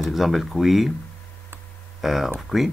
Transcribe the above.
Example quay of quay.